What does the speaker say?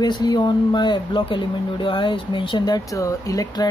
Previously on my block element video I mentioned that Electrad